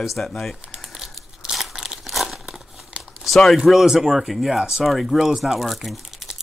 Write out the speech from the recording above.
That night. Sorry, grill isn't working. Yeah, sorry, grill is not working.